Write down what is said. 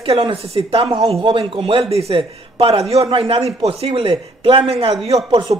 Que lo necesitamos a un joven como él, dice. Para Dios no hay nada imposible. Clamen a Dios por su